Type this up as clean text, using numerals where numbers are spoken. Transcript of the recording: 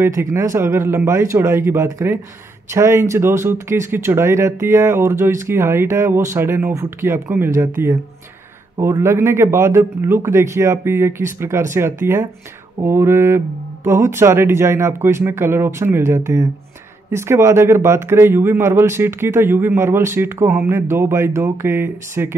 Thickness. अगर लंबाई चौड़ाई की बात करें 6 इंच 2 सूत की इसकी चौड़ाई रहती है और जो इसकी हाइट है वो 9.5 फुट की आपको मिल जाती है। और लगने के बाद लुक देखिए आप ये किस प्रकार से आती है और बहुत सारे डिज़ाइन आपको इसमें कलर ऑप्शन मिल जाते हैं। इसके बाद अगर बात करें UV marble sheet की, तो UV marble sheet को हमने 2 बाई 2 के से।